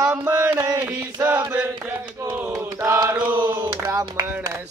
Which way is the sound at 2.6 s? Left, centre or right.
Right.